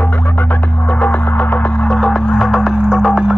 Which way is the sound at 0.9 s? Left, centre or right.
Left.